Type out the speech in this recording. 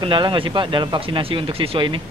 Kendala nggak sih Pak dalam vaksinasi untuk siswa ini?